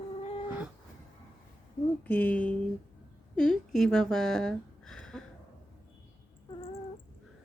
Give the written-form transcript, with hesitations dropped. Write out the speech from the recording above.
ওকে ওকে বাবা।